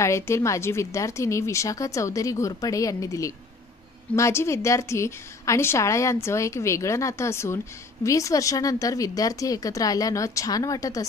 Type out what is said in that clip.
शाळेतील माजी विद्यार्थिनी विशाखा चौधरी घोरपडे यांनी दिली. माजी विद्यार्थी आणि शाळा यांचं एक वेगळं नातं असून 20 वर्षानंतर विद्यार्थी एकत्र आल्यानं छान वाटत.